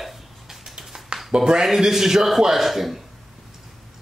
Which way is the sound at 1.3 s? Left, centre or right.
Centre.